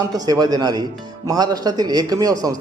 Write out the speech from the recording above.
सेवा देणारी महाराष्ट्रातील एकमेव संस्था.